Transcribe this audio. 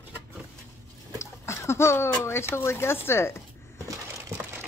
Oh, I totally guessed it.